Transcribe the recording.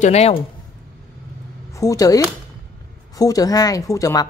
Neo, Future X, Future 2, Future mập.